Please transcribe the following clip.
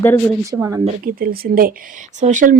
ఇద్దరి గురించి మనందరికీ తెలిసిందే. సోషల్.